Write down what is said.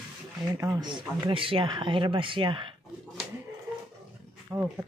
Ayun oh, Gracia, Herbasya. Oh,